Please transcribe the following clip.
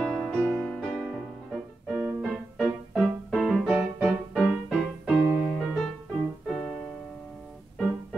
(no speech)